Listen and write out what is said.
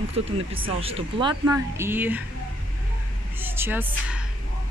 Кто-то написал, что платно, и сейчас.